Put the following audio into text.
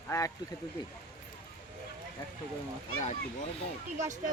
আর একটু খেতে দি, একটু করে মাছ। আরে একটু বড় দাও।